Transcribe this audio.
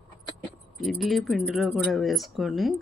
ఇడ్లీ పిండిలో కూడా వేసుకొని.